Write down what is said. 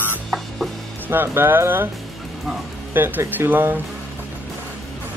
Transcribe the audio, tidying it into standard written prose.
It's not bad, huh? Huh. Didn't take too long.